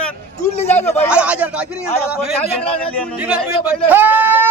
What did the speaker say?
तुली जायलो बैल. अरे 1000 टाकी नाही दादा.